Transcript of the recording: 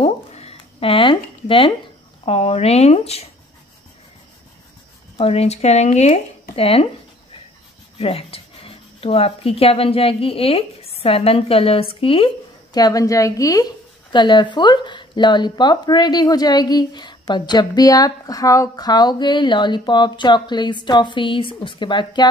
And then orange, orange करेंगे, then red. तो आपकी क्या बन जाएगी, एक 7 कलर्स की क्या बन जाएगी, colourful lollipop ready हो जाएगी। पर जब भी आप खाओगे lollipop, chocolates, toffees, उसके बाद क्या